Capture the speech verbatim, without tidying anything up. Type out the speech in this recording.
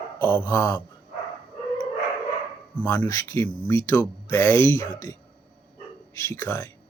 অভাব মানুষকে মিতব্যয়ী হতে শিখায়।